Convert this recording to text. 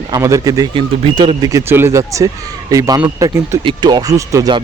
আমাদেরকে দেখে কিন্তু ভিতরের দিকে চলে যাচ্ছে। এই বানরটা কিন্তু একটু অসুস্থ, যার